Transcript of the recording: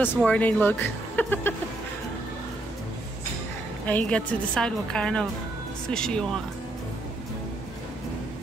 This morning, look. And you get to decide what kind of sushi you want.